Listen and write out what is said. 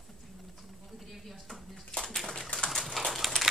Сътрудничим. Благодаря ви още веднъж, че сте.